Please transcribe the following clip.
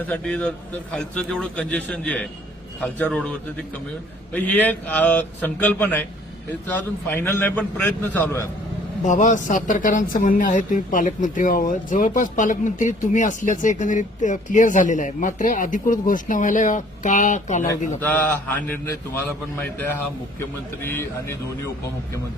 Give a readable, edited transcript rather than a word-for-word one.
साठी जर तर खालचं तेवढं कंजेशन जे आहे खालच्या रोडवरचं ते कमी होईल. तर ही एक संकल्पना आहे, याचं अजून फायनल नाही, पण प्रयत्न चालू आहे. बाबा, सातारकरांचं म्हणणं आहे तुम्ही पालकमंत्री व्हावं. जवळपास पालकमंत्री तुम्ही असल्याचं एकंदरीत क्लिअर झालेलं आहे. मात्र अधिकृत घोषणा व्हायला का कालावधी लागतो? आता हा निर्णय तुम्हाला पण माहित आहे, हा मुख्यमंत्री आणि दोन्ही उपमुख्यमंत्री.